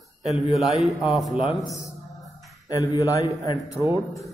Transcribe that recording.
Alveoli of lungs, alveoli and throat.